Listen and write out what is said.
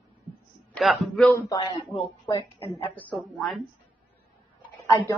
Got real violent real quick in episode 1. I don't.